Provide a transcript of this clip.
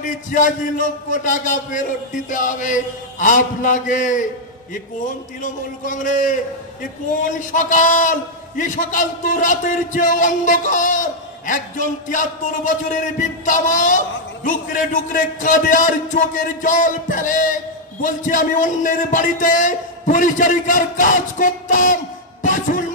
86 লক্ষ টাকা ফেরত দিতে হবে আপনাকে। এ কোন তৃণমূল কংগ্রেস, এ কোন সকাল? এ সকাল তো রাতের চেয়েও অন্ধকার। একজন 73 বছরের বৃদ্ধা মা ডুকরে ডুকরে কাঁদে আর চোখের জল ফেলে বলছে, আমি অন্যের বাড়িতে পরিচারিকার কাজ করতাম, বাসন।